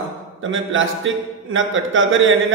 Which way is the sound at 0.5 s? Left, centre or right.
Right.